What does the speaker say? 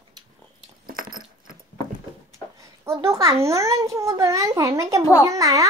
구독 안 누른 친구들은 재밌게 보셨나요?